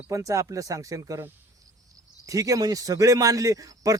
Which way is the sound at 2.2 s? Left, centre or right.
Right.